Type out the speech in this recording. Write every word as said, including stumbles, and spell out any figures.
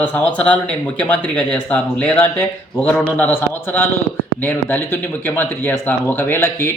సంవత్సరాలు నేను ముఖ్యమంత్రిగా చేస్తాను, లేదంటే ఒక రెండున్నర సంవత్సరాలు నేను దళితుడిని ముఖ్యమంత్రి చేస్తాను. ఒకవేళ కే.